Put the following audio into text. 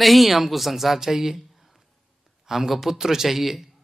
नहीं, हमको संसार चाहिए, हमको पुत्र चाहिए।